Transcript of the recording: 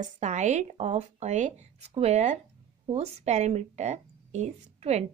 Side of a square whose perimeter is 20.